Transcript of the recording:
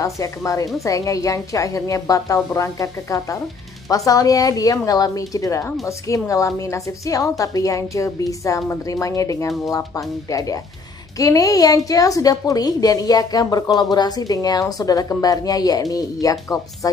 Asia kemarin, sayangnya Yance akhirnya batal berangkat ke Qatar. Pasalnya dia mengalami cedera, meski mengalami nasib sial, tapi Yance bisa menerimanya dengan lapang dada. Kini Yance sudah pulih dan ia akan berkolaborasi dengan saudara kembarnya yakni Yakob.